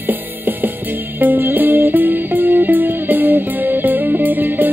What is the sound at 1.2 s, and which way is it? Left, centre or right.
Music, right.